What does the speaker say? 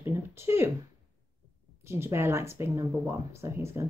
Be number 2. Gingerbear likes being number 1, so he's going